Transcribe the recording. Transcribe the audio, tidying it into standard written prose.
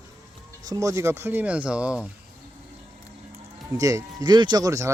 순보지가 풀리면서 이제 일률적으로 자라.